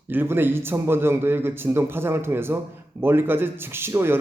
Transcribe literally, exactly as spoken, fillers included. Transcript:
일 분에 이천 번 정도의 그 진동 파장을 통해서 멀리까지 즉시로 열을